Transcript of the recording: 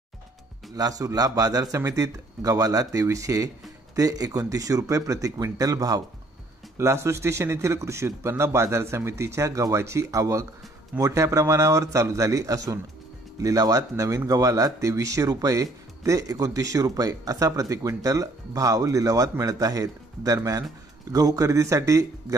लासूरला बाजार समितीत गव्हाला 2300 ते 2900 रुपये प्रति क्विंटल भाव. लासूर स्टेशन येथील कृषी उत्पन्न बाजार समितीच्या गव्हाची आवक मोठ्या प्रमाणावर चालू झाली असून लिलावात नवीन गव्हाला 2300 रुपये ते 2900 रुपये असा प्रति क्विंटल भाव लिलावात मिळत आहेत. दरम्यान गहू खरेदीसाठी.